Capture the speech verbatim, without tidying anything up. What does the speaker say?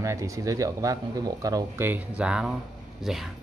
Hôm nay thì xin giới thiệu các bác cái bộ karaoke giá nó rẻ.